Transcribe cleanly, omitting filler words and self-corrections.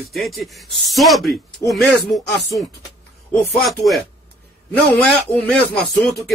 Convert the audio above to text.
Existente sobre o mesmo assunto. O fato é, não é o mesmo assunto que